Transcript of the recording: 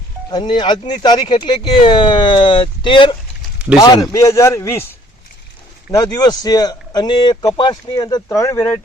અને આજની તારીખ એટલે કે 13/12/2020 ના દિવસ છે અને કપાસની અંદર ત્રણ વેરાયટી.